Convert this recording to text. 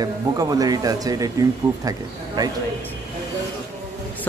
ভোকাবুলারিটা আছে, এটা একটু ইমপ্রুভ থাকে, রাইট?